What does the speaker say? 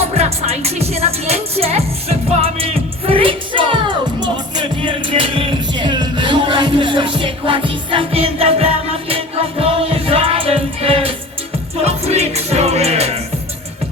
Obracajcie się napięcie! Przed wami Freak Show! Mocne pierdolnięcie. Hulaj duszo wściekła, dziś zamknięta brama piekła, to nie żaden test, to freak show jest.